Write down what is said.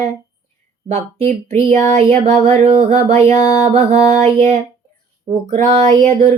பக்திப்ரியாய பவரோகபயாபகாய உக்ராய.